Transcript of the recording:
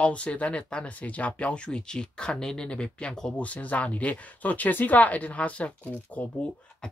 ပေါင်10သန်းနဲ့သန်း20ကြားပြောင်းရွှေ့ကြေးခပ်နည်းနည်းနဲ့ပဲပြန်ခေါ်ဖို့စဉ်းစားနေတယ်။ဆိုတော့ Chelsea က Eden Hazard ကိုခေါ်ဖို့အ